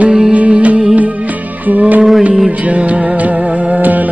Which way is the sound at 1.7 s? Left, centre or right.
Right.